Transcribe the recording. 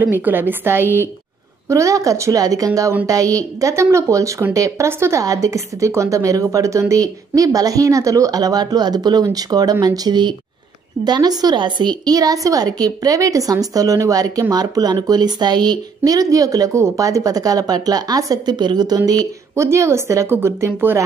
మీకు లభిస్తాయి. వృధా ఖర్చులు అధికంగా ఉంటాయి. గతంలో పోల్చుకుంటే ప్రస్తుత ఆర్థిక స్థితి కొంత మెరుగుపడుతుంది. మీ బలహీనతలు, అలవాట్లు అదుపులో ఉంచుకోవడం మంచిది. ధనస్సు రాశి. ఈ రాశి వారికి ప్రైవేటు సంస్థలోని వారికి మార్పులు అనుకూలిస్తాయి. నిరుద్యోగులకు ఉపాధి పథకాల పట్ల ఆసక్తి పెరుగుతుంది. ఉద్యోగస్తులకు గుర్తింపు.